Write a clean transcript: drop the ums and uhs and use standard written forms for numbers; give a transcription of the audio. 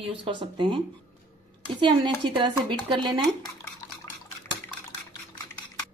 Use कर सकते हैं। इसे हमने अच्छी तरह से बीट कर लेना है।